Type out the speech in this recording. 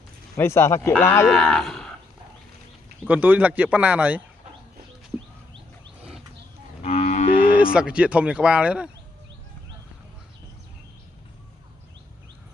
នេះសាស្លឹកជាឡាយកូនទូចស្លឹកជាប៉ុណ្ណាហើយស្លឹកជាធំជាងក្បាលទេណា។